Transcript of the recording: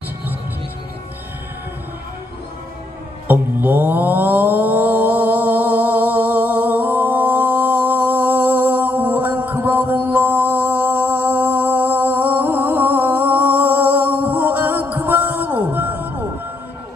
Allahu Akbar, Allahu Akbar.